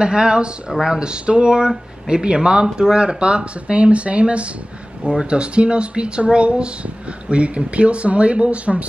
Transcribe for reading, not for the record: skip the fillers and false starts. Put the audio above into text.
The house, around the store, maybe your mom threw out a box of Famous Amos or Totino's pizza rolls, or you can peel some labels from